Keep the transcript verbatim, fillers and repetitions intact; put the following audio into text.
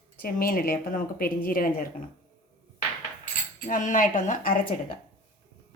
ചെമ്മീനല്ലേ, അപ്പം നമുക്ക് പെരിഞ്ജീരകം ചേർക്കണം. നന്നായിട്ടൊന്ന് അരച്ചെടുക്കാം.